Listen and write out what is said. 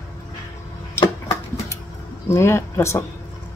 Ini resep.